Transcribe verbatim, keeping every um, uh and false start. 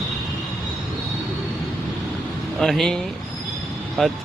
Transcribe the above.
અહીં.